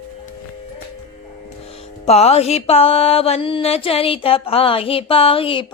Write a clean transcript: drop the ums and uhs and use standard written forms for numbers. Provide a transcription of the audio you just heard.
ಪಾಹಿ ಪಾವನ್ನ ಚರಿತ ಪಾಹಿ ಪಾಹಿ.